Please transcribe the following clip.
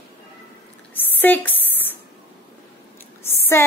6, 7.